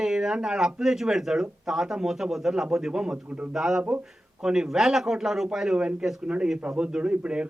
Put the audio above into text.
అంటే ఆడు అప్పు తెచ్చి పెడతాడు, తాత మోసపోతారు, లబ్బో దిబ్బో మొత్తుకుంటారు. దాదాపు కొన్ని వేల కోట్ల రూపాయలు వెనకేసుకున్నాడు ఈ ప్రబుద్ధుడు. ఇప్పుడు.